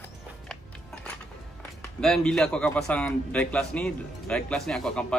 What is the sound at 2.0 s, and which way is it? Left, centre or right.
A man's voice, centre.